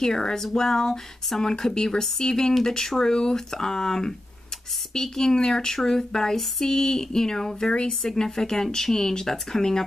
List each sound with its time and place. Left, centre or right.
0.0 s speech: centre
7.7 s speech: left
8.1 s speech: centre